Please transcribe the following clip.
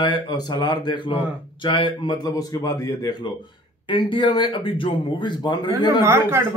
चाहे सलार देख लो, चाहे मतलब उसके बाद ये देख लो, इंडिया में अभी जो मूवीज बन रही है ना,